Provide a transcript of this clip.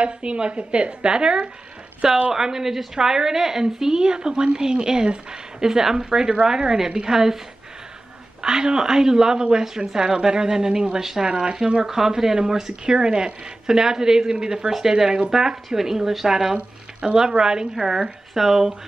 Seem like it fits better. So I'm gonna just try her in it and see. But one thing is that I'm afraid to ride her in it because I love a Western saddle better than an English saddle. I feel more confident and more secure in it. So now today's gonna be the first day that I go back to an English saddle. I love riding her. So